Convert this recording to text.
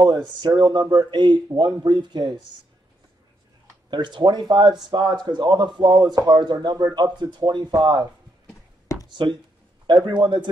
Serial number 8, one briefcase. There's 25 spots because all the flawless cards are numbered up to 25. So everyone that's